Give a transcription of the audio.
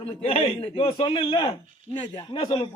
ஏய், இதோ சொன்னேன்ல. என்னது? என்ன சொன்ன?